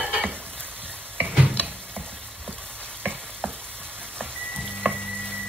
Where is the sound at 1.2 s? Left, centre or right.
Right.